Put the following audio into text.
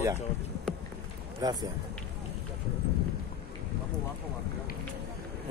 Ya. Gracias.